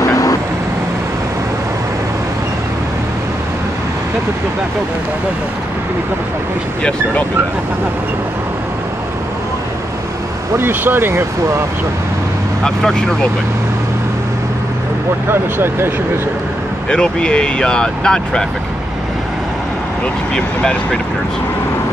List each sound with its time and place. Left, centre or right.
0.0 s vehicle: left
10.6 s speech: right
12.6 s speech: centre
15.2 s speech: right
16.9 s speech: centre
20.3 s speech: centre